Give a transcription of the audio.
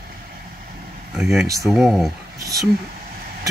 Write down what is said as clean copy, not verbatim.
against the wall. Some